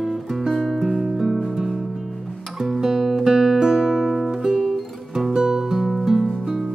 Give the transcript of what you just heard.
(no speech)